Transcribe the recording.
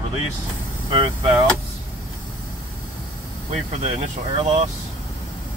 Release both valves. Wait for the initial air loss.